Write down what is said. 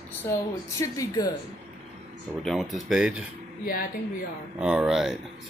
So it should be good. So we're done with this page? Yeah, I think we are. All right.